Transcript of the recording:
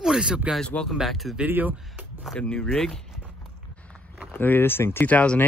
What is up, guys? Welcome back to the video. Got a new rig. Look at this thing, 2008.